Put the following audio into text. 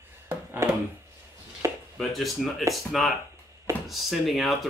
But just it's not sending out the